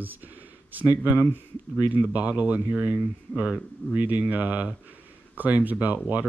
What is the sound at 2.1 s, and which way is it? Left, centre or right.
Speech, right.